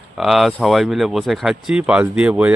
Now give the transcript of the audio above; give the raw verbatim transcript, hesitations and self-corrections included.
আর সবাই মিলে বসে খাচ্ছি, পাশ দিয়ে বয়ে।